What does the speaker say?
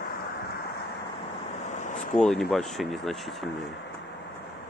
Сколы небольшие, незначительные.